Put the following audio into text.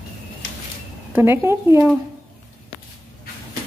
ตัวเล็กนิดเดียว